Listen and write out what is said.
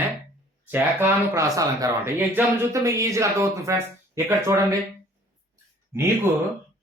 శాఖానుప్రాస అలంకారం అంటే. ఈ ఎగ్జాంపుల్ చూస్తే మీకు ఈజీగా అర్థమవుతుంది ఫ్రెండ్స్. ఇక్కడ చూడండి, నీకు.